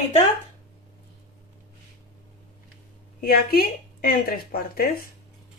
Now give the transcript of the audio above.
Mitad y aquí en tres partes.